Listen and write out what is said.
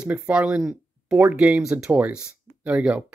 McFarlane board games and toys. There you go.